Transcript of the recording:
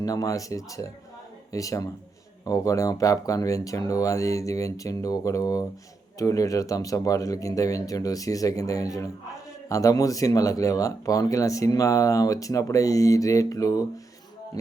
చిన్న విషయమా? ఒకడేమో పాప్కార్న్ పెంచిండు, అది ఇది పెంచిండు, ఒకడు 2 litre Thums Up bottle కింద పెంచిండు, సీసా కింద పెంచిండు. అంతకుముందు సినిమాలకు లేవా? పవన్ కళ్యాణ్ సినిమా వచ్చినప్పుడే ఈ రేట్లు.